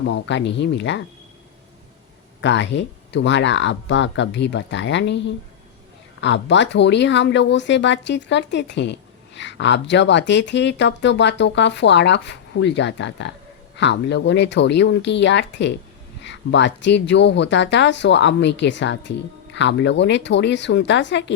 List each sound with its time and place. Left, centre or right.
0.0 s speech: left
2.4 s speech: left
6.2 s speech: left